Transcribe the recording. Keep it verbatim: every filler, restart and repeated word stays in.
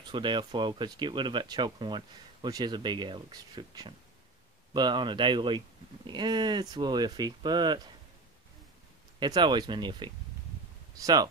With airflow, because you get rid of that choke horn, which is a big air restriction. But on a daily, yeah, it's a little iffy, but it's always been iffy. So.